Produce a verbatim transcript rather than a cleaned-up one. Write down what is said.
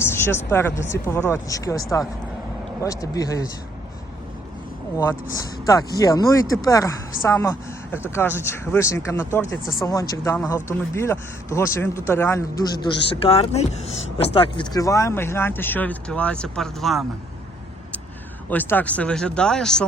Ще спереду ці поворотнички ось так. Бачите, бігають. От. Так, є. Ну і тепер саме, як то кажуть, вишенька на торті — це салончик даного автомобіля, того що він тут реально дуже-дуже шикарний. Ось так відкриваємо і гляньте, що відкривається перед вами. Ось так все виглядає.